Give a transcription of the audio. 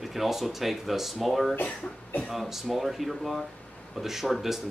It can also take the smaller heater block, but the short distance.